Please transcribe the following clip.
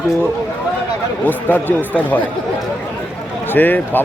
ওস্তাদ যে ওস্তাদ হয় সে।